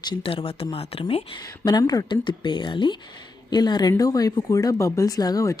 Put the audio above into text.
వచ్చిన తర్వాత మాత్రమే మనం రొట్టెని తిప్పేయాలి. ఇలా రెండో వైపు కూడా బబుల్స్ లాగా.